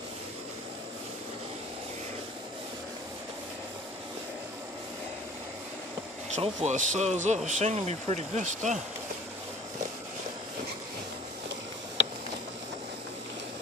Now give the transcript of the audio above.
So far, it sells up. It seems to be pretty good stuff.